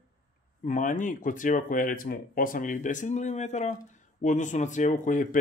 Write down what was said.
manji kod crijeva koje je recimo 8 ili 10 mm u odnosu na crijevo koje je